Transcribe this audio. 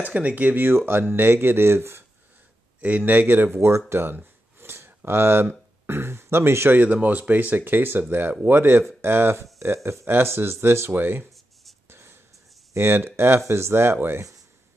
That's going to give you a negative work done. Let me show you the most basic case of that. What if S is this way and F is that way?